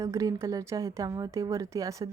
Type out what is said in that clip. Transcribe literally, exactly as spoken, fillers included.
Green कलरचे आहे, त्यामुळे ते वरती असं.